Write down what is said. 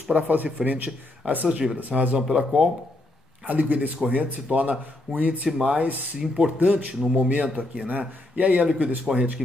Para fazer frente a essas dívidas. A razão pela qual a liquidez corrente se torna um índice mais importante no momento aqui, né? E aí a liquidez corrente que